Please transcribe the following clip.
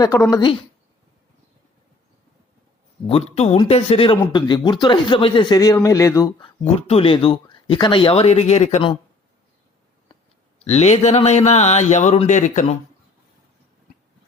ఎక్కడున్నది? గుర్తు ఉంటే శరీరం ఉంటుంది, గుర్తురహితమైతే శరీరమే లేదు, గుర్తు లేదు. ఇకన ఎవరు ఎరిగేరికను? లేదననైనా ఎవరుండేరికను?